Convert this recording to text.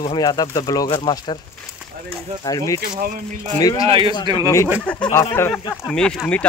Shubham Yadav the blogger master and meet after.